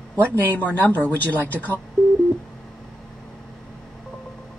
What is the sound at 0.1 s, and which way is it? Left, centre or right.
A woman's voice, left.